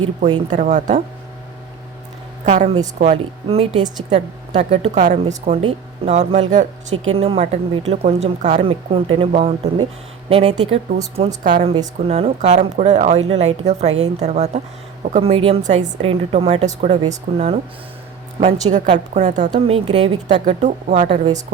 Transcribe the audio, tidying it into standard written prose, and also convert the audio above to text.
పోయిన తర్వాత కారం వేసుకోవాలి. మీ టేస్ట్కి తగ్గట్టు కారం వేసుకోండి. నార్మల్గా చికెన్, మటన్ వీటిలో కొంచెం కారం ఎక్కువ ఉంటేనే బాగుంటుంది. నేనైతే ఇక్కడ 2 స్పూన్స్ కారం వేసుకున్నాను. కారం కూడా ఆయిల్లో లైట్గా ఫ్రై అయిన తర్వాత ఒక medium size 2 tomatoes కూడా వేసుకున్నాను. మంచిగా కలుపుకున్న తర్వాత మీ గ్రేవీకి తగ్గట్టు వాటర్ వేసుకోండి.